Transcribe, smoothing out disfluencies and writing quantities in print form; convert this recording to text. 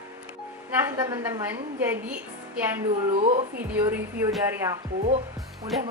Nah teman-teman, jadi sekian dulu video review dari aku.